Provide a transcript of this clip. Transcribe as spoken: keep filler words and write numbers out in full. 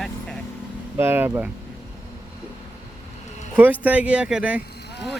બરાબર. ખુશ થઈ ગયા કે નહીં? ખુશ.